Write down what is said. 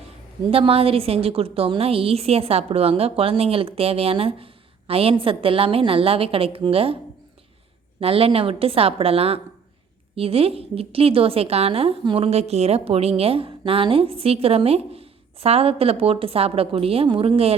இந்த மாதிரி செஞ்சு கொடுத்தோம்னா ஈஸியாக சாப்பிடுவாங்க. குழந்தைங்களுக்கு தேவையான அயன் சத்து எல்லாமே நல்லாவே கிடைக்குங்க. நல்லெண்ணெய் விட்டு சாப்பிடலாம். இது இட்லி தோசைக்கான முருங்கைக்கீரை பொடிங்க. நான் சீக்கிரமே சாதத்தில் போட்டு சாப்பிடக்கூடிய முருங்கை.